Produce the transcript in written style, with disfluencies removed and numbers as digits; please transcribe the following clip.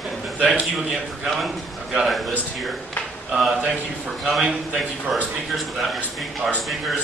Thank you again for coming. I've got a list here. Thank you for coming. Thank you for our speakers. Without our speakers,